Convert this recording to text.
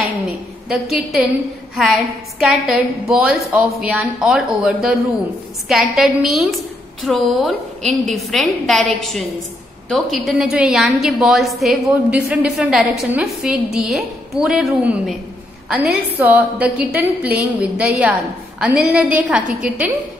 Time में the kitten had scattered balls of yarn all over the room. Scattered means thrown in different directions. तो kitten ने जो ये yarn के balls थे वो different different direction में फेंक दिए पूरे रूम में। Anil saw the kitten playing with the yarn. Anil ने देखा कि किटन